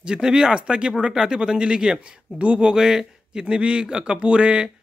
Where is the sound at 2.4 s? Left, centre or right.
Right.